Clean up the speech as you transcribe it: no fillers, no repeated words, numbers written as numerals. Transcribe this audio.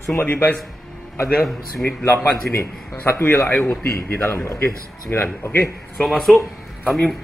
Semua device ada 8 sini. Satu ialah IoT di dalam. Okey, 9. Okey. So masuk kami.